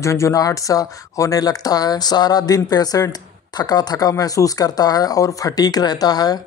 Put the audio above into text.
झुनझुनाहट सा होने लगता है। सारा दिन पेशेंट थका थका महसूस करता है और फटीग रहता है।